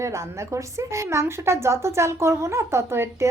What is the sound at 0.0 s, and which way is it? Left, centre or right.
A woman's voice, right.